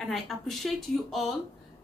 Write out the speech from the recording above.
And I appreciate you all.